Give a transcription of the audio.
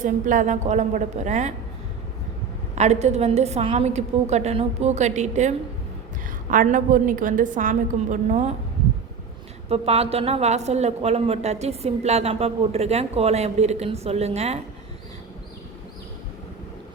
சிம்பிளாக தான் கோலம் போட போகிறேன். அடுத்தது வந்து சாமிக்கு பூ கட்டணும். பூ கட்டிட்டு அன்னபூர்ணிக்கு வந்து சாமி கும்பிடணும். இப்போ பார்த்தோன்னா வாசலில் கோலம் போட்டாச்சு. சிம்பிளாக தான்ப்பா போட்டிருக்கேன். கோலம் எப்படி இருக்குன்னு சொல்லுங்கள்.